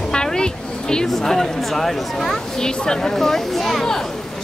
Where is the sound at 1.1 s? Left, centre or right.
Centre.